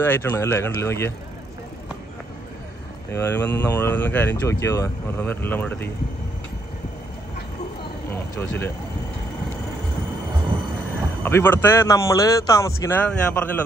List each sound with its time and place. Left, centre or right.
0.0 s speech: centre
3.1 s speech: centre
11.2 s speech: centre